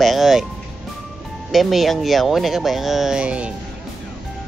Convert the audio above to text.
Bạn ơi. Bé My ăn giỏi nè các bạn ơi.